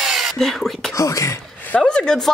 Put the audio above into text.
There we go. Okay. That was a good slide.